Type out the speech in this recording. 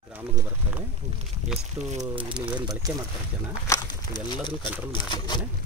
ಗ್ರಾಮಗಳು ಬರ್ತವೆ, ಎಷ್ಟು ಇಲ್ಲಿ ಏನು ಬಳಕೆ ಮಾಡ್ತಾರೆ ಜನ, ಇವೆಲ್ಲದನ್ನು ಕಂಟ್ರೋಲ್ ಮಾಡಲಿಕ್ಕೆ.